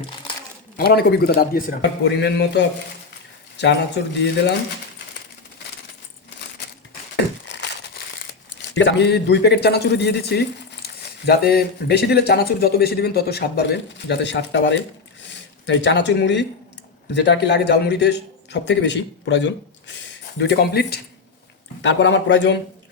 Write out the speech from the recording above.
আমার অনেক অভিজ্ঞতা দাঁত দিয়েছিলাম। পরিমাণ মতো চানাচুর দিয়ে দিলাম। ঠিক আছে, আমি 2 প্যাকেট চানাচুর দিয়ে দিচ্ছি, যাতে বেশি দিলে চানাচুর যত বেশি দিবেন তত স্বাদ বাড়বে, যাতে স্বাদটা বাড়ে। এই চানাচুর মুড়ি যেটা কি লাগে ঝালমুড়িতে সব থেকে বেশি প্রয়োজন। দুইটা কমপ্লিট। তারপর আমার প্রয়োজন।